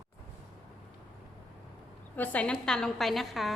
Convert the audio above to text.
เราใส่น้ำตาลลงไปนะคะ